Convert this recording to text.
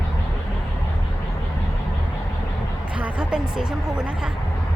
ขาเขาเป็นสีชมพูนะคะ